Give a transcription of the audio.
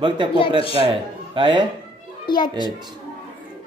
बघ त्या कोपऱ्यात काय आहे, काय आहे? H. H.